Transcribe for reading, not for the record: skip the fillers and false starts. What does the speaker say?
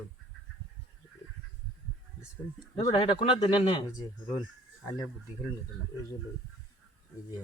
দিছুন? এবার এটা কোন দিন নে। এই যে রোল আনের বুদ্ধি খেলুন যেত না। এই যে। এই যে।